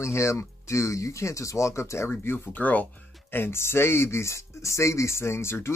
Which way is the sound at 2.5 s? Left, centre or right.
Left.